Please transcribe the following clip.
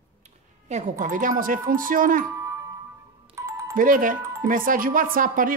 Ecco qua, vediamo se funziona. Vedete, i messaggi WhatsApp arrivano.